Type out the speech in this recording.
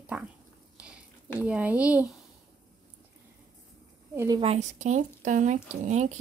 E aí, ele vai esquentando aqui, né?